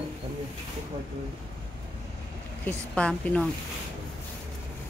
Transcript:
Come here. Guck mal durch. Fish farm พี่น้อง